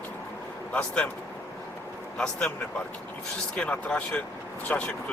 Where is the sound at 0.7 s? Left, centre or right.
Centre.